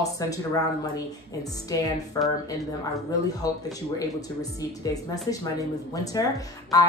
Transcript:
Centered around money and stand firm in them. I really hope that you were able to receive today's message. My name is Wynter. I